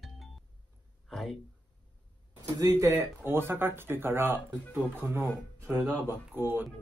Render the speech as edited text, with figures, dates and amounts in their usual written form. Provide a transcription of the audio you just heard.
はい。続いて、大阪来てからずっとこのショルダーバッグを。